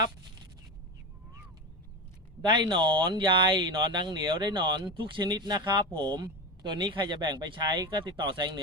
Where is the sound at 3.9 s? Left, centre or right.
Right.